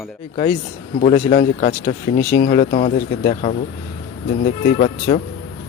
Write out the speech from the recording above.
Guys, বলেছিলাম যে কাজটা ফিনিশিং হলে তোমাদেরকে দেখাবো, দেন দেখতেই পাচ্ছ।